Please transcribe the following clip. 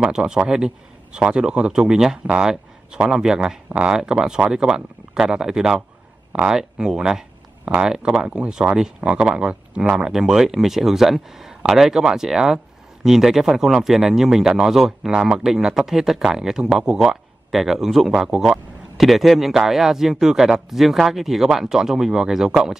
Bạn chọn xóa hết đi, xóa chế độ không tập trung đi nhé. Đấy, xóa làm việc này. Đấy, các bạn xóa đi, các bạn cài đặt lại từ đầu. Đấy, ngủ này. Đấy, các bạn cũng phải xóa đi. Đó, các bạn còn làm lại cái mới, mình sẽ hướng dẫn. Ở đây các bạn sẽ nhìn thấy cái phần không làm phiền này, như mình đã nói rồi, là mặc định là tắt hết tất cả những cái thông báo cuộc gọi, kể cả ứng dụng và cuộc gọi. Thì để thêm những cái riêng tư cài đặt riêng khác ý, thì các bạn chọn cho mình vào cái dấu cộng.